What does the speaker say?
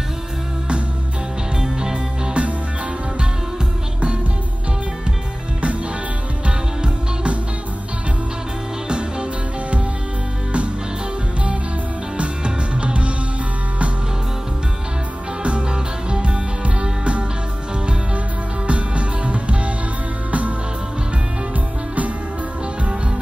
(no speech)